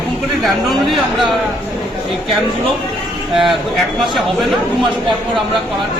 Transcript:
এরকম করে র্যান্ডমলি আমরা এই ক্যাম্পগুলো এক মাসে হবে না, 2 মাস পর পর আমরা করার।